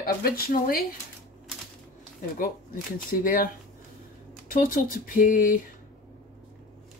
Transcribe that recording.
Originally, there we go, you can see there, total to pay.